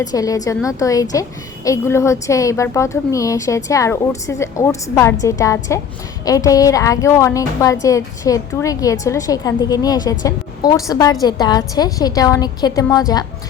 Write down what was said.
ছেলের জন্য। তো এই যে এইগুলো হচ্ছে এবার প্রথম নিয়ে এসেছে। আর ওটস বার যেটা আছে, এটা এর আগেও অনেকবার যে সে ট্যুরে গিয়েছিল সেখান থেকে নিয়ে এসেছেন। ওটস বার যেটা আছে সেটা অনেক খেতে মজা।